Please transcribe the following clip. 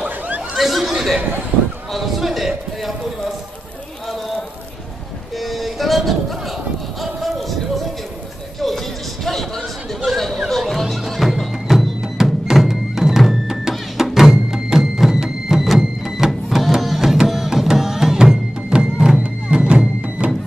手作りで全てやっております。至らんでも多々あるかもしれませんけれどもですね、今日一日しっかり楽しんで防災のことを学んでいただければ。